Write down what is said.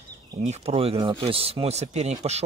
У них проиграно. То есть мой соперник пошел.